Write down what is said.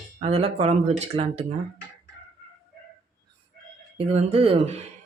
அதெல்லாம் குழம்பு வச்சுக்கலான்ட்டுங்க. இது வந்து.